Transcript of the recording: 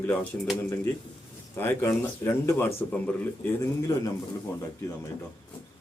ആവശ്യമുണ്ടെന്നുണ്ടെങ്കിൽ താഴെ കാണുന്ന രണ്ട് വാട്സപ്പ് നമ്പറിൽ ഏതെങ്കിലും ഒരു നമ്പറിൽ കോൺടാക്ട് ചെയ്താൽ മതി കേട്ടോ.